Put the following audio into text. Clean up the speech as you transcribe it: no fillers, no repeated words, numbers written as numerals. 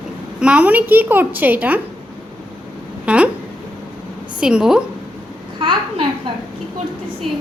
মামুনি কি করছে এটা? হ্যাঁ সিম্বু, খাক না খাক, কি করতেছি?